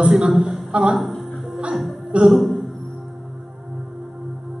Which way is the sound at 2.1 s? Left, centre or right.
Right.